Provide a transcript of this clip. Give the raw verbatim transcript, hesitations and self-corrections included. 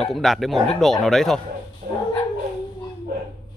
Nó cũng đạt đến một mức độ nào đấy thôi.